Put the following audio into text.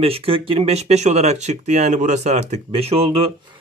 Kök 25 5 olarak çıktı. Yani burası artık 5 oldu.